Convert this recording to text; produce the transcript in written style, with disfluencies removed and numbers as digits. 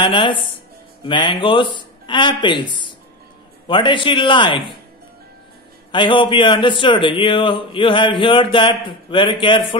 Bananas, mangoes, apples. What does she like? I hope you understood. You have heard that very carefully.